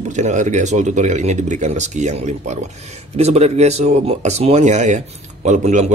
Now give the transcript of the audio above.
Channel RGS All Tutorial ini diberikan rezeki yang melimpah ruah. Jadi sobat RGS semuanya ya, walaupun dalam